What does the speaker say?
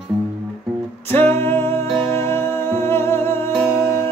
Time.